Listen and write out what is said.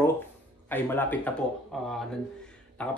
Ay malapit na po.